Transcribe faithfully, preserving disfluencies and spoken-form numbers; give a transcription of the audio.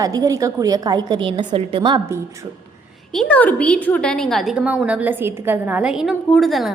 அதிகரிக்கக்கூடிய காய்கறி என்ன சொல்லட்டுமா? பீட்ரூட். இந்த ஒரு பீட்ரூட்டை நீங்கள் அதிகமாக உணவில் சேர்த்துக்கிறதுனால இன்னும் கூடுதலான.